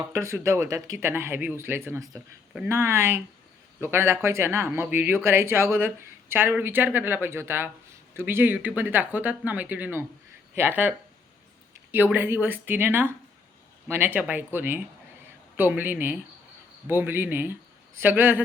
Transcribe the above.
डॉक्टरसुद्धा बोलतात की त्यांना हॅवी उचलायचं नसतं, पण नाही, लोकांना दाखवायचं आहे ना. मग व्हिडिओ करायच्या अगोदर चार वेळ विचार करायला पाहिजे होता. तुम्ही जे यूट्यूबमध्ये दाखवतात ना मैत्रिणीनो, हे आता एवढ्या दिवस तिने ना, मन्याच्या बायकोने, टोमलीने, बोंबलीने सगळं असं.